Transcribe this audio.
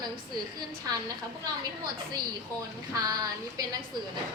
หนังสือขึ้นชั้นนะคะ พวกเรามีทั้งหมด 4 คนค่ะ นี่เป็นหนังสือนะคะ